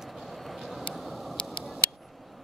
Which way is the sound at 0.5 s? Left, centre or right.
Centre.